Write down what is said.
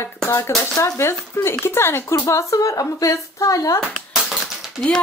Arkadaşlar Beyazıt'ın da iki tane kurbağası var ama Beyazıt hala diğer.